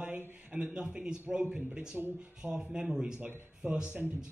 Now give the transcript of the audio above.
And that nothing is broken, but it's all half memories, like first sentence.